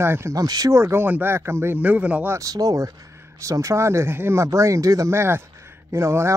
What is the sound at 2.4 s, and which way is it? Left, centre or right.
Speech, right.